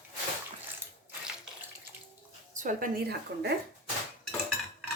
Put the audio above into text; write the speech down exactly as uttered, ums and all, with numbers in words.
ಸ್ವಲ್ಪ ನೀರು ಹಾಕ್ಕೊಂಡೆ.